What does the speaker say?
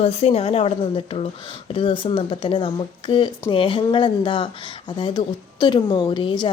ദിവസമേ ഞാൻ അവിടെ നിന്നിട്ടുള്ളൂ. ഒരു ദിവസം നിന്നപ്പോൾ തന്നെ നമുക്ക് സ്നേഹങ്ങളെന്താ, അതായത് ഒത്തൊരുമ, ഒരേ.